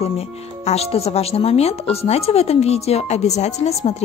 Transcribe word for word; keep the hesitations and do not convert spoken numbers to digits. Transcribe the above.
А что за важный момент, узнайте в этом видео, обязательно смотрите.